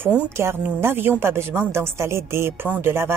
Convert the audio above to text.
Car nous n'avions pas besoin d'installer des points de lavage.